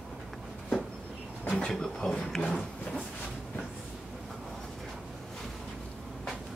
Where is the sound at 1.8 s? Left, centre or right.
Centre.